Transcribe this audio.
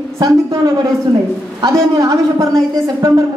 సందిగ్ధంలో పడేస్తున్నాయి. అదే నేను ఆవేశపరణ అయితే సెప్టెంబర్.